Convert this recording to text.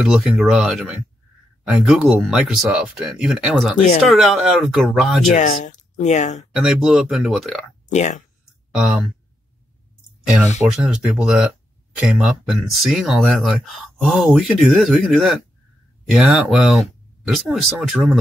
Looking garage. I mean, Google, Microsoft, and even Amazon, they started out of garages. Yeah. Yeah. And they blew up into what they are. Yeah. And unfortunately, there's people that came up and seeing all that, like, oh, we can do this, we can do that. Yeah, well, there's only so much room in the